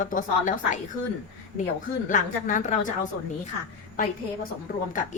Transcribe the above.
ตัวซอสแล้วใสขึ้น เหนียวขึ้น หลังจากนั้นเราจะเอาส่วนนี้ค่ะ ไปเทผสมรวมกับ